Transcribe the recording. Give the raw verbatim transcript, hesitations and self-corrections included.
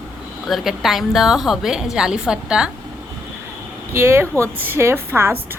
ওদেরকে টাইম দেওয়া হবে। যে আলিফারটা কে হচ্ছে ফার্স্ট।